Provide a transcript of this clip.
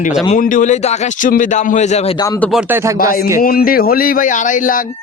আচ্ছা, মুন্ডি হলেই তো আকাশচুম্বী দাম হয়ে যায় ভাই, দাম তো পড়তাই থাকবে ভাই। আজকে। মুন্ডি হলেই ভাই 2.5 লাখ।